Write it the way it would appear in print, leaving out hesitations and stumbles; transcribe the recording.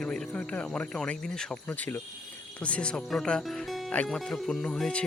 এরকম একটা আমার একটা অনেক দিনের স্বপ্ন ছিল, তো সে স্বপ্নটা একমাত্র পূর্ণ হয়েছে।